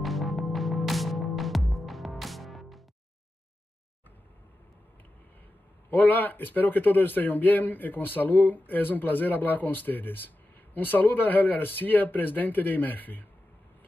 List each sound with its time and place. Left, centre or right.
0.0 s music: centre
5.9 s speech: left